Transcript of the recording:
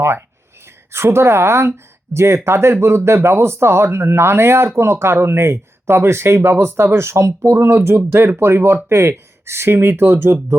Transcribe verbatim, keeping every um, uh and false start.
নয়। সুতরাং যে তাদের বিরুদ্ধে ব্যবস্থা না নেওয়ার কোনো কারণ নেই, তবে সেই ব্যবস্থা হবে সম্পূর্ণ যুদ্ধের পরিবর্তে সীমিত যুদ্ধ।